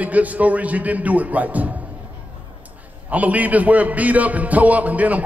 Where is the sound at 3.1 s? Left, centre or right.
Right.